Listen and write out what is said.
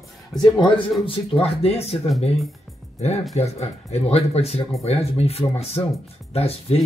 As hemorroidas, ela não citou, a ardência também, né? Porque a hemorroida pode ser acompanhada de uma inflamação das veias.